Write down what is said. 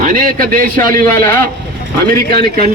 అనేక దేశాలు ఇవాళ అమెరికాని.